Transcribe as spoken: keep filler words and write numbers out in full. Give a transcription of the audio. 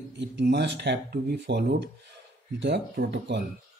It must have to be followed the protocol.